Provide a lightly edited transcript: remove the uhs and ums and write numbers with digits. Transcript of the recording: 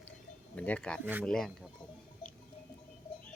บรรยากาศยามมื้อแลงครับผม